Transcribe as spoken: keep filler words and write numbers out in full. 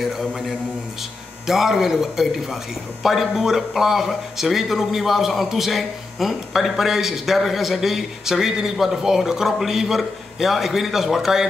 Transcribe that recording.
Meneer Monus. Daar willen we uiting van geven. Paddyboeren plagen, ze weten ook niet waar ze aan toe zijn. Hm? Paddyprijs is dertig S R D, ze weten niet wat de volgende krop levert. Ja, ik weet niet als Wakai.